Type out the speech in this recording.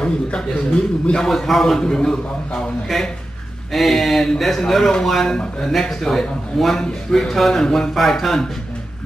Cắt từng miếng từng miếng. That was hard one to remove. Okay, and there's another one next to it, one 3 ton and one 5 ton.